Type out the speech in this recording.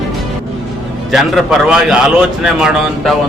ಜನರ ಪರವಾಗಿ ಆಲೋಚನೆ ಮಾಡುವಂಥ.